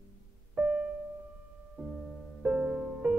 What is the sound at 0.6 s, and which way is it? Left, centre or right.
Music, centre.